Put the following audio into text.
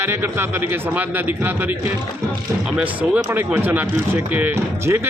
કાર્યકર્તા તરીકે, સમાજના દીકરા તરીકે અમે સૌએ પણ એક વચન આપ્યું છે કે જે કંઈ